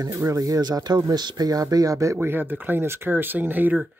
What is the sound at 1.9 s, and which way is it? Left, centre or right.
Speech, right.